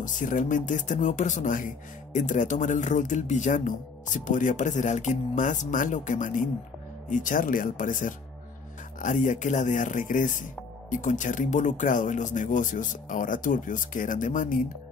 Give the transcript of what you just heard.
Si realmente este nuevo personaje entraría a tomar el rol del villano, si podría parecer alguien más malo que Manín y Charlie al parecer. Haría que la DEA regrese, y con Charlie involucrado en los negocios ahora turbios que eran de Manín,